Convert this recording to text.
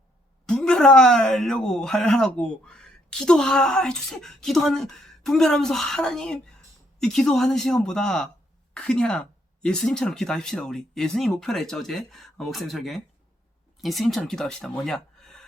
분별하려고 하라고 기도해 주세요. 기도하는 분별하면서 하나님 이 기도하는 시간보다 그냥 예수님처럼 기도합시다. 우리 예수님 목표라 했죠, 어제 목사님 설교. 예수님처럼 기도합시다. 뭐냐?